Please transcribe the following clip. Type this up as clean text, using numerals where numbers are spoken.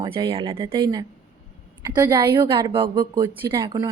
মজাই আলাদা, তাই না? তো যাই হোক, আর বকবক করছি না, এখনও।